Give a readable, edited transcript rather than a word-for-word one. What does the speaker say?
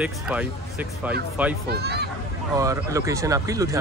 656554। और लोकेशन आपकी लुधियाना।